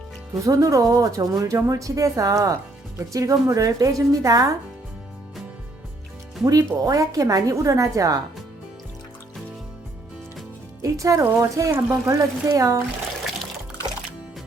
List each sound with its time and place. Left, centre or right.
0.4 s speech: right
6.4 s speech: right
10.8 s speech: right